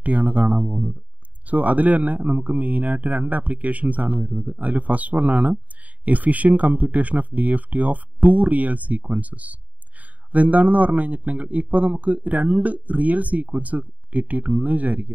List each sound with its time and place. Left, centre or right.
0.0 s a man's voice: right